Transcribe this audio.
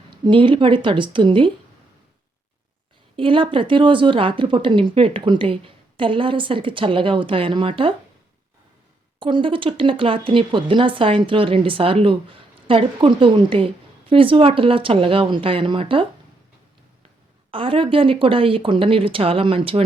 నీళ్లు పడి తడుస్తుంది. ఇలా ప్రతిరోజు రాత్రిపూట నింపి పెట్టుకుంటే తెల్లారేసరికి చల్లగా అవుతాయన్నమాట. కుండకు చుట్టిన క్లాత్ని పొద్దున సాయంత్రం 2 సార్లు తడుపుకుంటూ ఉంటే ఫ్రిడ్జ్ వాటర్లా చల్లగా ఉంటాయన్నమాట. ఆరోగ్యానికి కూడా ఈ కుండ నీళ్ళు చాలా మంచివి.